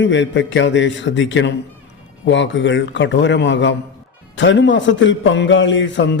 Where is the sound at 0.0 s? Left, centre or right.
Left.